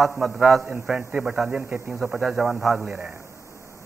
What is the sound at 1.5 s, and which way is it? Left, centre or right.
A man's voice, centre.